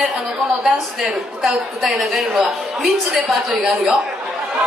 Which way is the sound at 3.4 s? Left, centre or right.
Centre.